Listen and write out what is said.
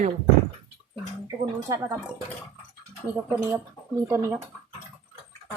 ทุกคนรู้ชัดไหมครับ นี่ครับตัวนี้ครับนี่ตัวนี้ครับ